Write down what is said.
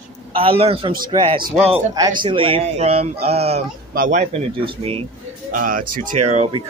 I learned from scratch. Well, actually, from my wife introduced me to tarot.